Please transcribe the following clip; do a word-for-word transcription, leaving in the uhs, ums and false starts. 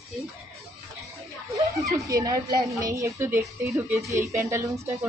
কিছু কেনার প্ল্যান নেই, একটু দেখতেই ঢুকেছি। এই প্যান্টালুন্সটা।